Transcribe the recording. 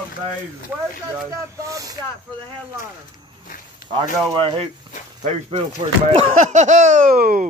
Where's that stuff Bob's got for the headliner? I go where he was feeling pretty bad. Whoa!